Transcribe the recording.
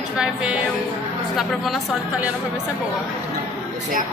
A gente vai ver, a gente tá provando a soda italiana pra ver se é boa.